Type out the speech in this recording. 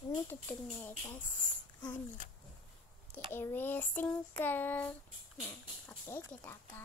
Ini tutupnya ya guys. Nah, ini CEW Sinker. Nah, oke, kita akan.